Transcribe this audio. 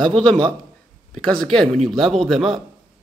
Level them up, because again, when you level them up,